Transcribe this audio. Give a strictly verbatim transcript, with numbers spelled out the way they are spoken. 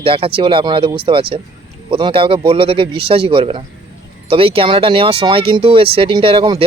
দেখাচ্ছি বলে আপনারা হয়তো বুঝতে পারছেন। প্রথমে কাউকে বললে তো কেউ বিশ্বাসই করবে না। তবে এই ক্যামেরাটা নেওয়ার সময় কিন্তু এর সেটিংটা এরকম।